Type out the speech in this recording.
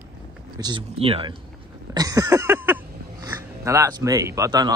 Which is, you know. Now that's me, but I don't like